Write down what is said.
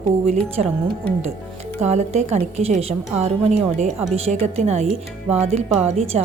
പൂവിളിച്ചടങ്ങും ഉണ്ട്. കാലത്തെ കണിക്ക് ശേഷം 6 മണിയോടെ അഭിഷേകത്തിനായി വാതിൽ പാതി.